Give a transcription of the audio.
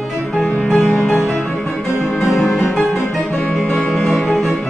(no speech)